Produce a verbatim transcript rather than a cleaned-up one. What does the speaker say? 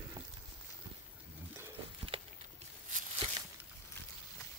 Вот.